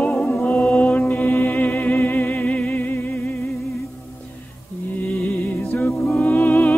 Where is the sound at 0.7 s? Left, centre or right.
Left.